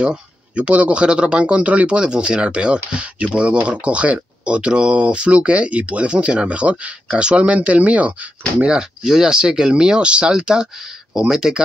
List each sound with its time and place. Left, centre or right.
0.0 s speech: right
9.0 s speech: centre